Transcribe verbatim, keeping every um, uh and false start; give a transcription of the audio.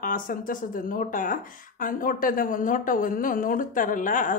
ಆ ಸಂತಸದ ನೋಟ, ಆ ನೋಟದ ನೋಟವನ್ನು ನೋಡುತ್ತಾರಲ್ಲ.